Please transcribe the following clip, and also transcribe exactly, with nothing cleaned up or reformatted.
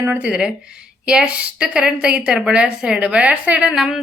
ನೋಡ್ತಿದ್ರೆ ಎಷ್ಟು ಕರೆಂಟ್ ತೆಗಿತಾರೆ ಬಳ್ಳಾರಿ ಸೈಡ್. ಬಳ್ಳಾರಿ ಸೈಡ್ ನಮ್ಮ.